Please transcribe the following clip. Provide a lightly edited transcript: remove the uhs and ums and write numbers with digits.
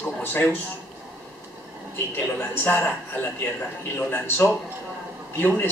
Como Zeus, y que lo lanzara a la tierra. Y lo lanzó, dio un